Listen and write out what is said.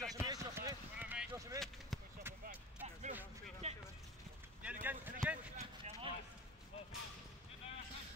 Josh, I'm here, Josh, I'm here. Josh, I'm here. Again, again, and again.